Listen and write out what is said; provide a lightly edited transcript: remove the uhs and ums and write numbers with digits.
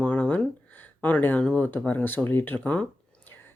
மாணவன் அவனுடைய அனுபவத்தை பாருங்கள் சொல்லிகிட்ருக்கான்.